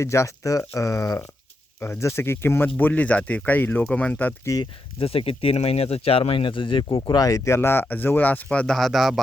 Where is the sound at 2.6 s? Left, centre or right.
Left.